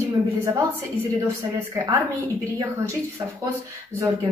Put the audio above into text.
Демобилизовался из рядов советской армии и переехал жить в совхоз Зорге.